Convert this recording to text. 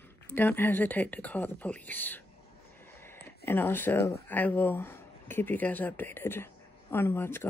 Don't hesitate to call the police. And also, I will keep you guys updated on what's going